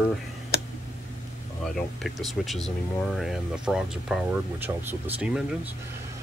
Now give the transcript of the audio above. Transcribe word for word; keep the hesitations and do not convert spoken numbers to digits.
I don't pick the switches anymore, and the frogs are powered, which helps with the steam engines.